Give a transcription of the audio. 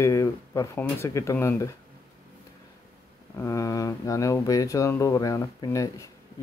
Performance കിട്ടുന്നുണ്ട്. ഞാൻ ഉപയോഗിച്ചതുകൊണ്ട് പറയാണ്. പിന്നെ.